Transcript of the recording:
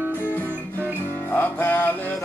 A pallet.